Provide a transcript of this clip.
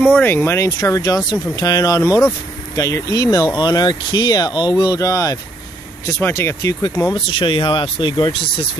Morning, my name's Trevor Johnson from Tyan Automotive. Got your email on our Kia all-wheel drive. Just want to take a few quick moments to show you how absolutely gorgeous this